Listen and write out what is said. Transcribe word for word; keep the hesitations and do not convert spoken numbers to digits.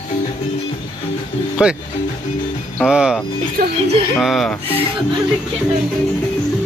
खोइ। अँ। अँ।